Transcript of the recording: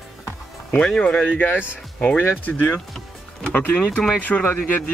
When you are ready, guys, all we have to do, okay, you need to make sure that you get